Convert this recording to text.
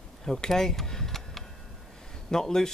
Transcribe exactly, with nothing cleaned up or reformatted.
Okay, not loose.